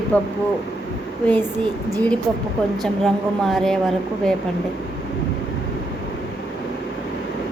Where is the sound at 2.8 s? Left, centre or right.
Centre.